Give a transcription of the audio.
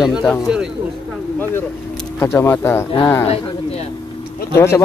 Jam tangan. Kacamata. Nah. Coba.